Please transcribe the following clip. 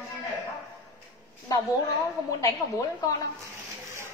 Bảo bố nó có muốn đánh vào bố lên con không?